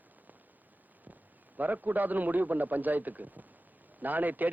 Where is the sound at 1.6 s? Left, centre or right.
Right.